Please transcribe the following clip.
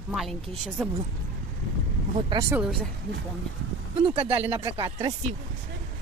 Маленький еще забыл. Вот прошел и уже не помню. Внука дали на прокат. Красиво.